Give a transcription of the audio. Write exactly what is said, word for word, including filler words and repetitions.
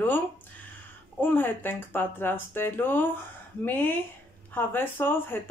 Ում հետ ենք պատրաստելու, մի հավեսով հետ։